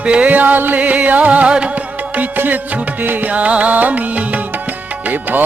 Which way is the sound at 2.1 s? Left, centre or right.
Right.